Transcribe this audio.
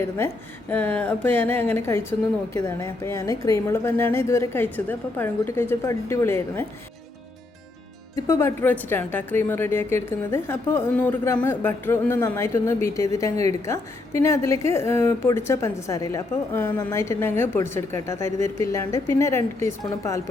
ആയിരുന്നേ. അപ്പോൾ ഞാൻ അങ്ങനെ കഴിച്ചൊന്ന് നോക്കിയതാണ്. അപ്പോൾ ഞാൻ ക്രീമുള്ള ബന്നാണ് ഇതുവരെ കഴിച്ചത്. അപ്പോൾ പഴം കൂട്ടി കഴിച്ചപ്പോൾ അടിപൊളിയായിരുന്നേ. ഇതിപ്പോൾ ബട്ടർ വെച്ചിട്ടാണ് കേട്ടോ ക്രീം റെഡിയാക്കി എടുക്കുന്നത്. അപ്പോൾ 100 ഗ്രാം ബട്ടർ ഒന്ന് നന്നായിട്ടൊന്ന് ബീറ്റ് ചെയ്തിട്ട് അങ്ങ് എടുക്കുക. പിന്നെ അതിലേക്ക് പൊടിച്ച പഞ്ചസാരയില്ല, അപ്പോൾ നന്നായിട്ട് തന്നെ അങ്ങ് പൊടിച്ചെടുക്കുക കേട്ടോ, തരിതരിപ്പില്ലാണ്ട്. പിന്നെ 2 ടീസ്പൂൺ പാൽപ്പൊടി.